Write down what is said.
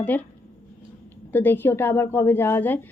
তো দেখি ওটা আবার কবে যাওয়া যায়।